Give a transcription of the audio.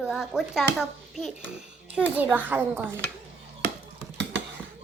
하고 짜서 휴지로 하는 거예요.